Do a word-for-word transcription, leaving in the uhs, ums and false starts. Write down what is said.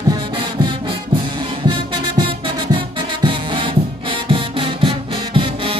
(no speech)